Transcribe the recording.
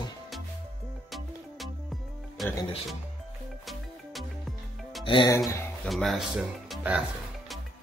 Air conditioning. And the master bathroom.